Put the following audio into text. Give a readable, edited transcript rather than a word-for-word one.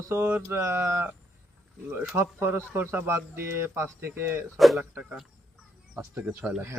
বছর সব খরচ খরচা বাদ দিয়ে 5 থেকে 6 লাখ টাকা। 5 থেকে 6 লাখ।